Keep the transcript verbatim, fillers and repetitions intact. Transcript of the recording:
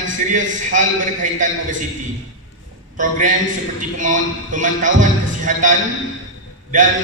Serius hal berkaitan obesiti. Program seperti pemantauan kesihatan dan